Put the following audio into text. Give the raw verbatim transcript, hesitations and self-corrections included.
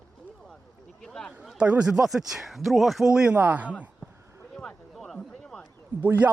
Так, друзі, двадцять друга хвилина. Буя.